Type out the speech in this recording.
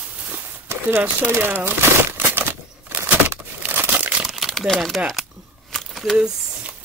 Did I show y'all that I got this?